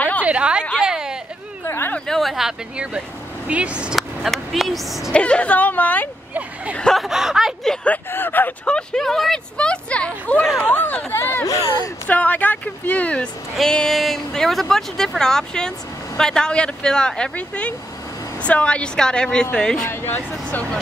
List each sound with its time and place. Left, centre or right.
0.2 s a sound: centre
1.7 s a sound: left
2.0 s a sound: centre
3.4 s speech: right
4.3 s a woman's voice: centre
5.1 s a woman's voice: centre
7.1 s speech: centre
8.1 s speech: left
8.6 s speech: centre; by 11.4 s left
11.4 s speech: left
12.1 s a woman's voice: left
13.6 s speech: centre
19.9 s speech: left